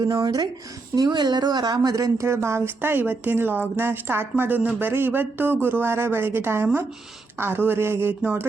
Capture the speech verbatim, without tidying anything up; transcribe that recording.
ನೋಡ್ರಿ. ನೀವು ಎಲ್ಲರೂ ಆರಾಮದ್ರಿ ಅಂತೇಳಿ ಭಾವಿಸ್ತಾ ಇವತ್ತಿನ ಲಾಗ್ನ ಸ್ಟಾರ್ಟ್ ಮಾಡೋನು ಬರ್ರಿ. ಇವತ್ತು ಗುರುವಾರ ಬೆಳಗ್ಗೆ ಟೈಮ್ ಆರೂವರೆ ಆಗೈತೆ ನೋಡ್ರಿ.